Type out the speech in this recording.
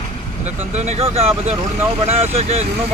એટલે તંત્રને કહો કે આ બધો રોડ નવો બનાવ્યો છે કે જૂનો?